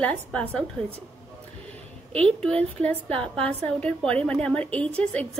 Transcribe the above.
Class pass out হয়েছি। এই 12 class pass আউটের পরে মানে আমার এইচএস এক্সাম।